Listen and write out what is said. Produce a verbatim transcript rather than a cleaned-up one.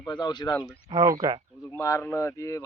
रुपयाचं औषध आणलं. हो का? अजून मारणं ते.